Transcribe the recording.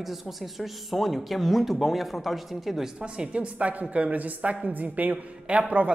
Com sensor Sony, o que é muito bom, e a frontal de 32. Então assim, tem um destaque em câmeras, destaque em desempenho, é a prova.